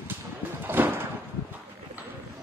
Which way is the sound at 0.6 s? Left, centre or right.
Right.